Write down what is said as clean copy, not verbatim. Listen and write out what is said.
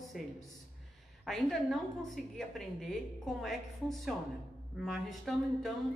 Conselhos. Ainda não consegui aprender como é que funciona, mas estamos então.